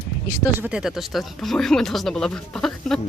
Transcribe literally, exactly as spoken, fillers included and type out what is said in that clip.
И что же вот это, то, что, по-моему, должно было бы пахнуть?